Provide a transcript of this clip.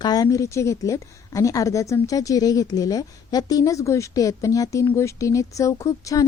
काळ्या मिरची घेतलेत आणि अर्धा चमचा जिरे घेतलेले आहे. या तीनच गोष्टी आहेत, पण ह्या तीन गोष्टीने चव खूप छान.